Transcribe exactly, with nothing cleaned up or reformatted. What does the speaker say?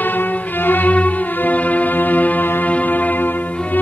(no speech)